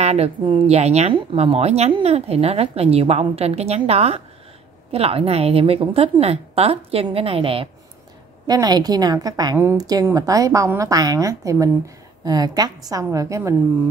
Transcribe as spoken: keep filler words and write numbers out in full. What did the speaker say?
Được vài nhánh mà mỗi nhánh thì nó rất là nhiều bông trên cái nhánh đó. Cái loại này thì My cũng thích nè, Tết chân cái này đẹp. Cái này khi nào các bạn chân mà tới bông nó tàn á thì mình à, cắt xong rồi cái mình.